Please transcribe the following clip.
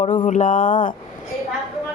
বড় হলা।